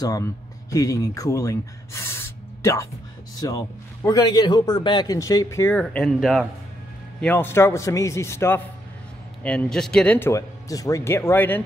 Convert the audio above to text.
Some heating and cooling stuff. So we're gonna get Hooper back in shape here and you know, start with some easy stuff and just get into it. Just get right into